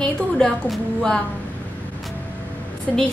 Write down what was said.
Itu udah aku buang. Sedih.